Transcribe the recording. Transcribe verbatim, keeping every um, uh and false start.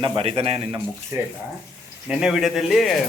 ಬರೀತಾನೆ, ನಿನ್ನ ಮುಗಿಸೇ ಇಲ್ಲ. ನಿನ್ನೆ ವಿಡಿಯೋದಲ್ಲಿ.